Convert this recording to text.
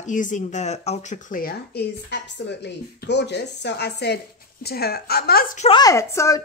Using the UltraClear is absolutely gorgeous. So I said to her, I must try it. So